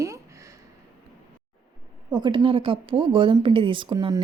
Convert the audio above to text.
1.5 cup గోధుమ పిండి తీసుకున్నాను.